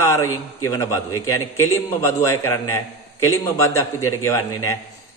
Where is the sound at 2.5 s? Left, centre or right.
Left.